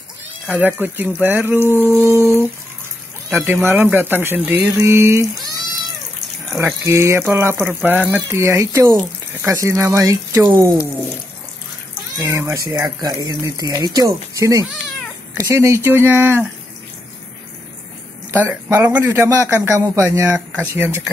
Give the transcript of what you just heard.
Ada kucing baru. Tadi malam datang sendiri. Lagi apa, lapar banget dia. Hijau, kasih nama Hijau. Ini masih agak ini dia. Hijau, sini. Kesini hijaunya. Tadi malam kan sudah makan kamu banyak, kasihan sekali.